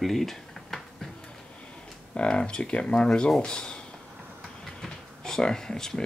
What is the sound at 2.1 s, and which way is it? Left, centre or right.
Speech, left.